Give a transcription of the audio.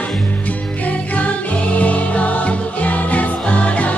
¿Qué camino tú tienes para